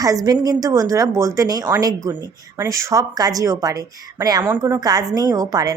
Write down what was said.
Husband কিন্তু বন্ধুরা বলতে নেই অনেক গুণী, মানে সব কাজই ও পারে, মানে এমন কোনো কাজ নেই ও পারে।